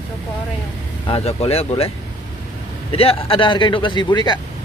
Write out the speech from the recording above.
Choco Oreo. Ah, Choco Oreo boleh. Jadi ada harganya 12.000 nih, Kak.